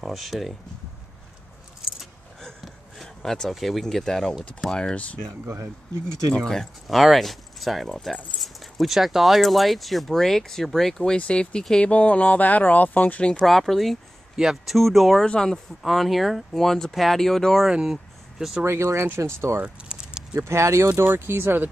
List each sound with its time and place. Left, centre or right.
0.0 s speech: centre
2.4 s a sound: centre
4.6 s speech: centre
5.2 s speech: right
6.3 s speech: centre
13.4 s speech: centre
17.6 s speech: centre
18.6 s speech: right
19.6 s keys jangling: centre
20.3 s speech: right
20.9 s speech: right